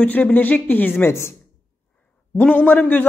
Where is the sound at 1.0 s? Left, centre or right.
Left.